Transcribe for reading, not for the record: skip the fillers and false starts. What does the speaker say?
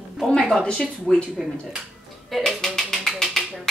Oh my god, this shit's way too pigmented. It is really pigmented, be careful.